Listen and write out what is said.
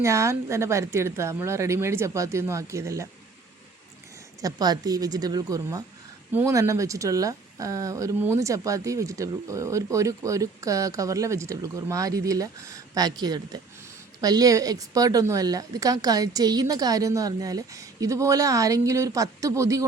ഞാൻ തന്നെ പരത്തിയെടുത്തതാണ്. നമ്മൾ റെഡിമെയ്ഡ് ചപ്പാത്തിയൊന്നും ആക്കിയതല്ല. ചപ്പാത്തി വെജിറ്റബിൾ കുറുമ 3 എണ്ണം വെച്ചിട്ടുള്ള ഒരു 3 ചപ്പാത്തി വെജിറ്റബിൾ ഒരു ഒരു ഒരു കവറിലെ വെജിറ്റബിൾ കുറുമ ആ രീതിയിൽ പാക്ക് ചെയ്തെടുത്തത്. വലിയ എക്സ്പേർട്ടൊന്നുമല്ല. ഇത് ചെയ്യുന്ന കാര്യം എന്ന് പറഞ്ഞാൽ ഇതുപോലെ ആരെങ്കിലും ഒരു 10 പൊതി.